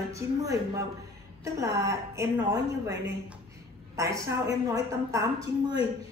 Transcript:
90 mà tức là em nói như vậy này. Tại sao em nói 88 90?